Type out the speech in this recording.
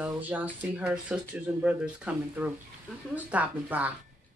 Y'all see her sisters and brothers coming through, stopping by.